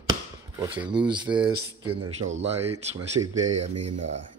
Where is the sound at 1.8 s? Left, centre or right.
Right.